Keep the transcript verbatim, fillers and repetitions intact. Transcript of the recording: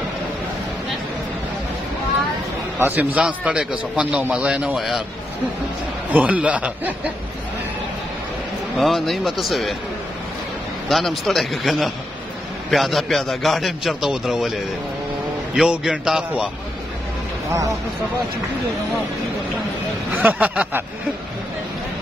هسې هم ځان ستړی که څه خوند او مزه یې نه وه یار، والله. ها نعیمه ته څه وې؟ ځان هم ستړی که که نه؟ پیاده پیاده ګاډی هم چېرته ودرولی دی، یو ګنټه اخوا. سبا چې.